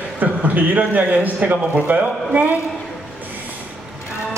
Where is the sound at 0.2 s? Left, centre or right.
Right.